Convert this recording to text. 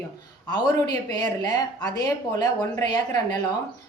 அவருடைய பெயரில் அதே போல் 1.5 ஏக்கரா நிலம்.